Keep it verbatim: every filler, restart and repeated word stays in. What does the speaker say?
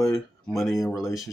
Money and relationships.